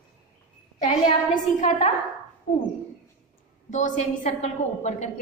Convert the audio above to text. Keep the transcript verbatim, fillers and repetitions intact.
पहले आपने सीखा था ऊ, दो सेमी सर्कल को ऊपर करके।